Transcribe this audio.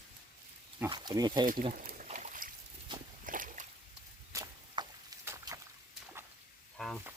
อ่ะตัวนี้ก็ใช้ที่นะ ทาง